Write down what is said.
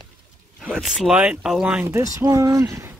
Let's align this one.